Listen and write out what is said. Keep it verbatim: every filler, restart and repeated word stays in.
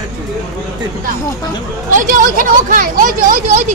ওই যে ওইখানে ও খায়, ওই যে ওই যে ওই।